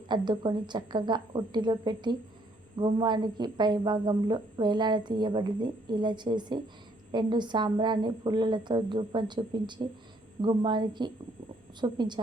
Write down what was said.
అద్దుకొని చక్కగా ఉట్టిలో పెట్టి గుమ్మానికి పై భాగంలో వేలాడదీయబడింది. ఇలా చేసి రెండు సాంబ్రాణి పుల్లలతో ధూపం చూపించి గుమ్మానికి చూపించాలి.